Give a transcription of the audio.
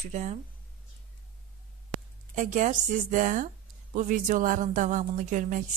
Düşürəm. Əgər siz də bu videoların davamını görmək.